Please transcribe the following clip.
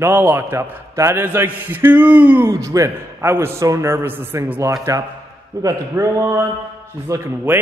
Not locked up. That is a huge win. I was so nervous this thing was locked up. We got the grill on. She's looking way